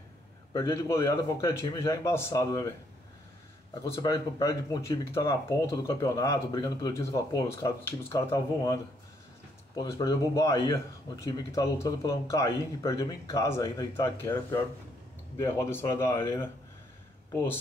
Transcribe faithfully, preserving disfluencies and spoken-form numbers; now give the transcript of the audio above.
Perder de goleada pra qualquer time já é embaçado, né, velho? Aí quando você perde, perde pra um time que tá na ponta do campeonato, brigando pelo título, você fala, pô, os caras do time, os caras tá voando. Pô, nós perdemos pro Bahia, um time que tá lutando pra não cair e perdemos em casa ainda, Itaquera, pior derrota da história da Arena. Pô,